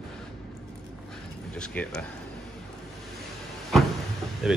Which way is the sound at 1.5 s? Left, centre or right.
Centre.